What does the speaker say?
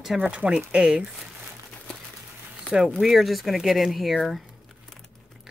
September 28th. So we are just going to get in here.